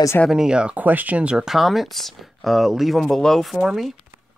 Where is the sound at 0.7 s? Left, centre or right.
Right.